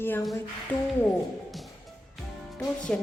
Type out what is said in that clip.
เรียงไว้ตู้ โต๊ะเขียน